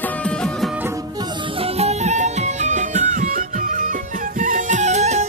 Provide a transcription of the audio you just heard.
(no speech)